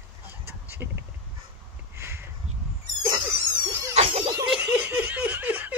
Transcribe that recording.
Touch it.